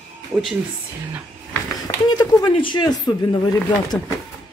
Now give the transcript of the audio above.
Очень сильно. И не такого ничего особенного, ребята.